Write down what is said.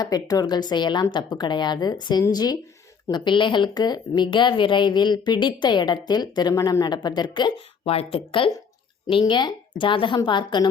பெற்றோர்கள் செய்யலாம், தப்பு கிடையாது. செஞ்சு உங்கள் பிள்ளைகளுக்கு மிக விரைவில் பிடித்த இடத்தில் திருமணம் நடப்பதற்கு வாழ்த்துக்கள். நீங்கள் ஜாதகம் பார்க்கணும்.